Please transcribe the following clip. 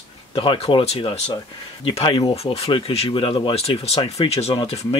The high quality though, so you pay more for a Fluke as you would otherwise do for the same features on a different meter.